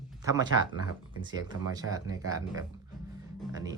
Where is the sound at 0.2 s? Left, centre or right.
Centre.